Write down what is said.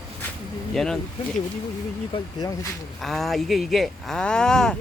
얘는 이거 배양해준 거고. 아, 이게 아.